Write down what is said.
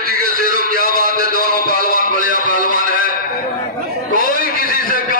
के शेरों, क्या बात है, दोनों पहलवान बढ़िया पहलवान है, कोई किसी से कम।